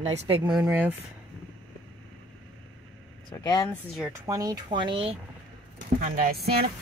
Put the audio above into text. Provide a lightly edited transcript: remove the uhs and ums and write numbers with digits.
Nice big moonroof. So again, this is your 2020 Hyundai Santa.